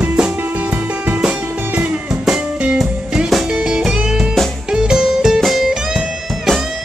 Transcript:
(no speech)